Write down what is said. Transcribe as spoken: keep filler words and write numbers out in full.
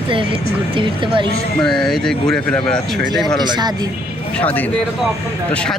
ঘুরতে ফিরতে পারি, মানে এই যে ঘুরে ফিরে বেড়াচ্ছ, এটাই ভালো লাগে। স্বাধীন। স্বাধীন। তো।